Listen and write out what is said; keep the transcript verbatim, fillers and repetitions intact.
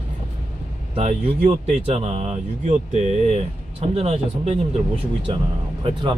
나 육이오 때 있잖아. 육이오 때 참전하신 선배님들 모시고 있잖아. 베트남.